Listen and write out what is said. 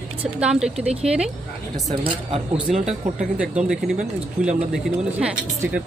আচ্ছা, দামটা একটু দেখিয়ে দিই। এটা 700। আর অরিজিনালটার কোডটা কিন্তু একদম দেখে নেবেন, খুলে আমরা দেখে নেবেন। স্টিকার।